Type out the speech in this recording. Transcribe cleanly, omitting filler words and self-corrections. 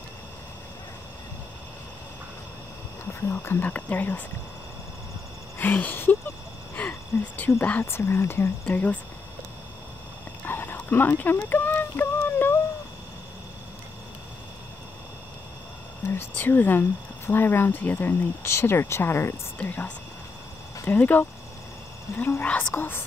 Hopefully he'll come back up. There he goes. There's two bats around here. There he goes. Oh no, come on, camera, come on, come on, no. There's two of them that fly around together and they chitter chatter. There he goes. There they go. Little rascals.